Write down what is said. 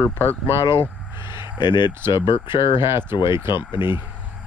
Park model, and it's a Berkshire Hathaway company.